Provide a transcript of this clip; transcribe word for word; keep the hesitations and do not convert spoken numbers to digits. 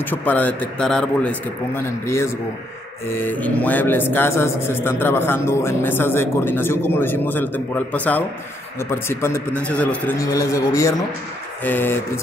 Para detectar árboles que pongan en riesgo eh, inmuebles, casas. Se están trabajando en mesas de coordinación como lo hicimos el temporal pasado, donde participan dependencias de los tres niveles de gobierno, eh,